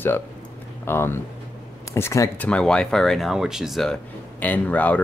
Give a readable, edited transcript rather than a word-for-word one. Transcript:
Up. It's connected to my Wi-Fi right now, which is a N router.